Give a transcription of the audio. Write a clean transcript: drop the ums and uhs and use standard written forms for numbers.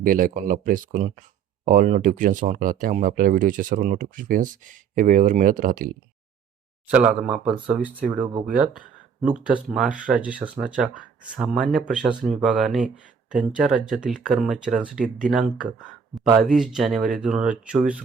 Bell आयकॉनला press करून all notifications on करा. त्यामुळे आपल्याला व्हिडिओचे सर्व नोटिफिकेशन्स हे वेळेवर मिळत राहतील. चला तर मग आपण सविस्तर व्हिडिओ बघूयात. नुकत्याच महाराष्ट्र राज्य शासनाच्या सामान्य प्रशासन विभागाने त्यांच्या राज्यातील कर्मचाऱ्यांसाठी दिनांक 22 जानेवारी 2024.